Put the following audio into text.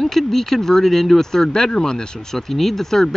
Could be converted into a third bedroom on this one. So if you need the third